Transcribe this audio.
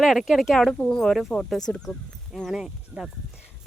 ഇടയ്ക്കിടയ്ക്ക് അവിടെ പോകും, ഓരോ ഫോട്ടോസ് എടുക്കും, അങ്ങനെ ഇതാക്കും.